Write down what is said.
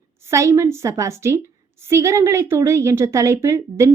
Simon Sebastian, சிகரங்களை தொடு என்ற தலைப்பில்.